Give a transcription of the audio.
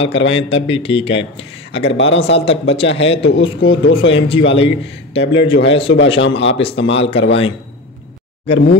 करवाएं तब भी ठीक है। अगर 12 साल तक बच्चा है तो उसको 200 mg वाली टैबलेट जो है सुबह शाम आप इस्तेमाल करवाएं। अगर मुंह